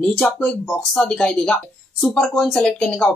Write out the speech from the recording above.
नीचे आपको एक बॉक्स सा दिखाई देगा, super coin select करने का।